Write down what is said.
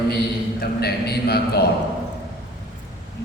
มีตำแหน่งนี้มาก่อน